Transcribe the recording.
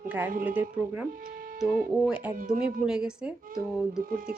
গায়ে হলুদের প্রোগ্রাম। তো ও একদমই ভুলে গেছে। তো দুপুর দিকে।